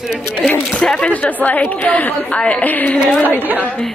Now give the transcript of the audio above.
Steph is just like, I.